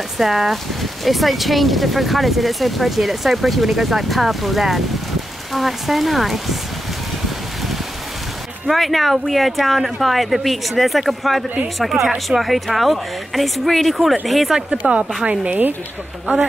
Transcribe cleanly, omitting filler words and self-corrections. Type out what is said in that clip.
It's there. It's like changing different colours. It looks so pretty. It looks so pretty when it goes like purple then. Oh, it's so nice. Right now we are down by the beach. So there's like a private beach like attached to our hotel, and it's really cool. Look, here's like the bar behind me. Oh,